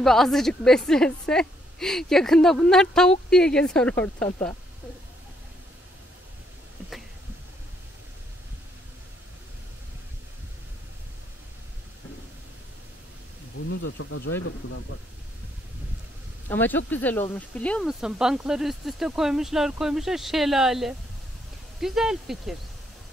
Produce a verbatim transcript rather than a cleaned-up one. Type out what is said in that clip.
Azıcık beslense yakında bunlar tavuk diye gezer ortada. Bunu da çok acayip yaptılar bak. Ama çok güzel olmuş biliyor musun? Bankları üst üste koymuşlar koymuşlar şelale. Güzel fikir.